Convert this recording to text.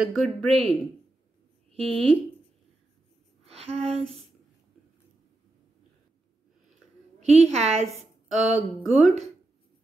A good brain. He has a good